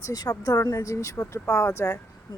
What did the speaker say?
সব ধরনের জিনিসপত্র পাওয়া যায়।